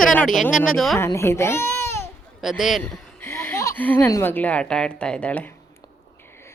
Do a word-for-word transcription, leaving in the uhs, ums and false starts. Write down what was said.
ನೋಡಿ ಹೆಂಗ್ ಅನ್ನೋದು? ಆನೆ ಇದೆ. ಅದೇ. ನನ್ನ ಮಗಳು ಆಟ ಆಡ್ತಾ ಇದ್ದಾಳೆ.